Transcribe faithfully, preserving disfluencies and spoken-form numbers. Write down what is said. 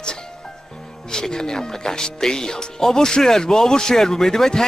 সেখানে আপনাকে আসতেই হবে। অবশ্যই আসবো, অবশ্যই আসবো মেহেদী ভাই।